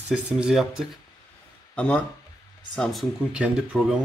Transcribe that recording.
Testimizi yaptık. Ama Samsung'un kendi programı.